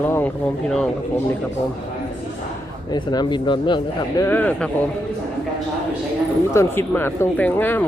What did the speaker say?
ล่องครับผมพี่น้องครับผมนี่ครับผม ในสนามบินดอนเมืองนะครับ เด้อครับผม มีต้นคริดมาสตรงแต่งงาม